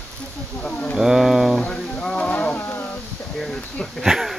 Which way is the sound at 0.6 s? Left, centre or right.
Left.